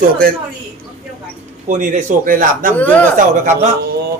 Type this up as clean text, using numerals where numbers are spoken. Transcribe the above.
โชคได้ ผู้นี้ได้โชคได้ลาภนำอยู่บ่เศร้านะครับเนาะ โอ้